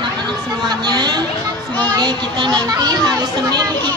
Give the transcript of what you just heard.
Anak-anak semuanya, semoga kita nanti hari Senin.